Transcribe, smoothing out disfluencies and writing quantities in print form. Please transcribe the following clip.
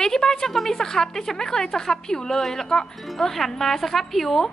ที่บ้านฉันก็มีสครับแต่ฉันไม่เคยสครับผิวเลยแล้วก็หันมาสครับผิว